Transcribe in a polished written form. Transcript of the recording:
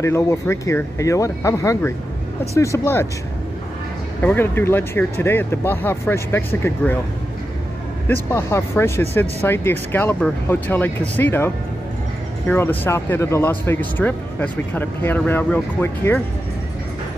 Lone Wolf Rick here, and you know what? I'm hungry. Let's do some lunch. And we're going to do lunch here today at the Baja Fresh Mexican Grill. This Baja Fresh is inside the Excalibur Hotel and Casino here on the south end of the Las Vegas Strip. As we kind of pan around real quick here.